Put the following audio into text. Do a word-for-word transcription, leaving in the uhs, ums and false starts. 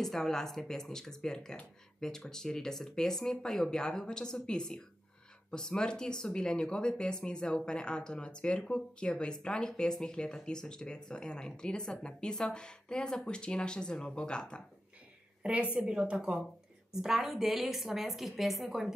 Izdal lastne pesniške zbirke, več kot štirideset pesmi pa je objavil v časopisih. Po smrti so bile njegove pesmi zaupane Antonu Ocvirku, ki je v Izbranih pesmih leta tisoč devetsto enaintrideset napisal, da je zapuščina še zelo bogata. Res je bilo tako. V zbranih delih slovenskih pesnikov in.